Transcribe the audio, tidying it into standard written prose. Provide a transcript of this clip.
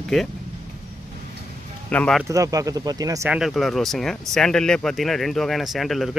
நம்ம அடுத்ததாக பார்க்கறது பார்த்தீங்கன்னா சாண்டல் கலர் ரோஸுங்க. சாண்டல்லே பார்த்தீங்கன்னா ரெண்டு வகையான சாண்டல் இருக்குது.